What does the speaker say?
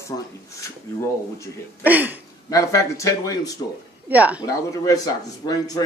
Front, you roll with your hip. Matter of fact, the Ted Williams story. Yeah. When I was with the Red Sox, the spring training.